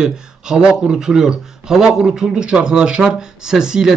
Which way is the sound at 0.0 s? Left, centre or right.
Centre.